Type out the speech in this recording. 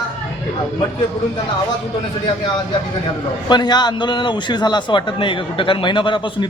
मटके फोडून त्यांना आवाज उठवण्यासाठी आम्ही आज या ठिकाणी आलेलो आहोत. पण ह्या आंदोलनाला उशीर झाला असं वाटत नाही का कुठं? कारण महिनाभरापासून ही